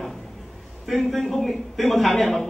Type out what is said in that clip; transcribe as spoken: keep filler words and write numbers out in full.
ซึ่งซึ่งพวกนี้ซึ่งบางครั้งเนี่ยบาง